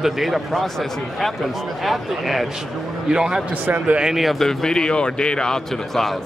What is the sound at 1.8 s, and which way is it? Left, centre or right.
Speech, centre.